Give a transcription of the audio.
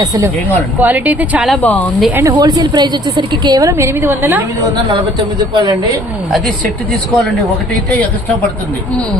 అసలు. ఏం కావాలండి? క్వాలిటీ అయితే చాలా బాగుంది. And wholesale price వచ్చేసరికి కేవలం 800 849 రూపాయలండి. అది సెట్ తీసుకోవాలండి, ఒకటైతే ఎక్స్ట్రా పడుతుంది.